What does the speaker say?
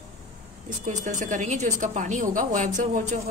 इसको इस तरह से करेंगे, जो इसका पानी होगा वो एब्जॉर्ब हो